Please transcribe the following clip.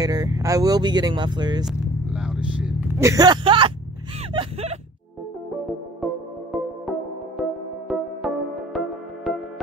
Later. I will be getting mufflers. Loud as shit.